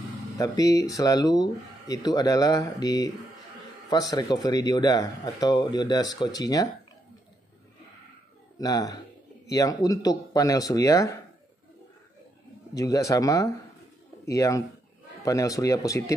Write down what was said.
Tapi selalu itu adalah di fast recovery dioda atau dioda Schottky-nya. Nah, yang untuk panel surya juga sama, yang panel surya positif.